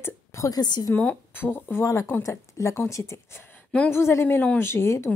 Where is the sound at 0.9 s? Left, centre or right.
Left.